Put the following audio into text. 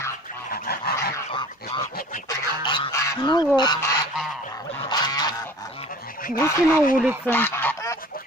Ну вот. Вышли на улицу.